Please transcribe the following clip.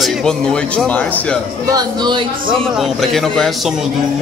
Boa noite, Márcia. Boa noite. Bom, pra quem não conhece, somos do